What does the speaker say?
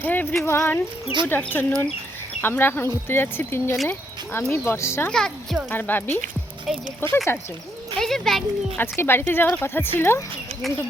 Hey everyone, good afternoon. আমরা এখন ঘুরতে যাচ্ছি তিনজনে, আমি, বর্ষা আর বাবি। এই যে। কোথায় চারজন? এই যে ব্যাগ নিয়ে। আজকে বাড়িতে যাওয়ার কথা ছিল, কিন্তু।